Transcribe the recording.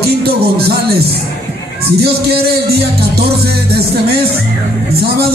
Quinto González. Si Dios quiere, el día 14 de este mes, sábado.